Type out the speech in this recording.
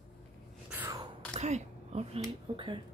Okay, all right, okay.